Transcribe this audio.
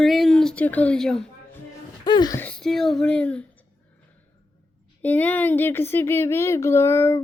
Brainrot yakalayacağım. Steal Brainrot. Yine öncekisi gibi Glory.